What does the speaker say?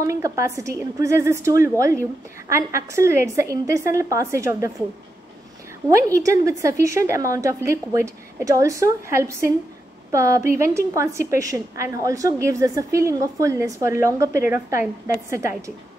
Capacity increases the stool volume and accelerates the intestinal passage of the food. When eaten with sufficient amount of liquid, it also helps in preventing constipation and also gives us a feeling of fullness for a longer period of time, that's satiety.